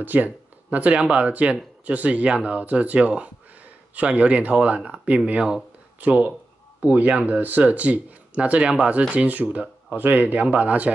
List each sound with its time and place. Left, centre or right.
0.0 s speech: right